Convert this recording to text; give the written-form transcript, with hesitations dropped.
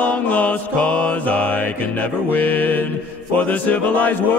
Lost cause I can never win for the civilized world.